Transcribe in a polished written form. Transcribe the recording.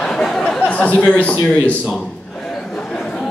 This is a very serious song.